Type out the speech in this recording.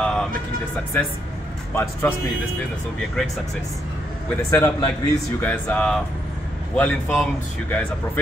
making it a success. But trust me, this business will be a great success. With a setup like this, you guys are well informed, you guys are professional.